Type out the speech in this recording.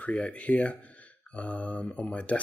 Create here on my desktop.